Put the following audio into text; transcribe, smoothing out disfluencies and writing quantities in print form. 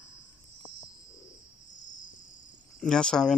Ya saben.